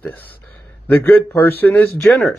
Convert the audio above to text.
The good person is generous.